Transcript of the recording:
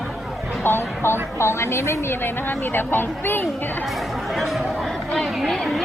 ของอันนี้ไม่มีเลยนะคะ มีแต่ของปิ้ง ไม่